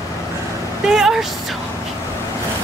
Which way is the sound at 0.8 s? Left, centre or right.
Centre.